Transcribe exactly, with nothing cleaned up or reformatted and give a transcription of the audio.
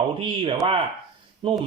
ที่แบบว่านุ่ม